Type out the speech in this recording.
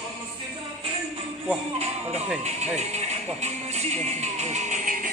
1 4 2 هي 1 2.